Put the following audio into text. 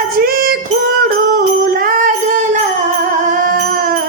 जी खोडू लागला.